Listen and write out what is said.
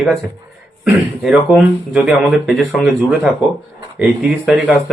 ঠিক আছে? এরকম যদি আমাদের পেজের সঙ্গে জুড়ে থাকো, এই 30 তারিখ আসতে।